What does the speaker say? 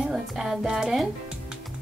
Let's add that in.